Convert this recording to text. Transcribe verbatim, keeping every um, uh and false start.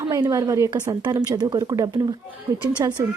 అయిన వారు వారి యొక్క సంతానం చదువు కొరకు డబ్బును వెచ్చించాల్సి ఉంటుంది.